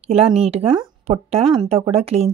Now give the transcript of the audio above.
ఇలా నీట్గా పొట్ట అంతా కూడా క్లీన్.